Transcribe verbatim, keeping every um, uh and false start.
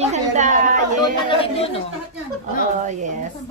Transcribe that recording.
Handa. Doon na lang ito, no? Oh, yes.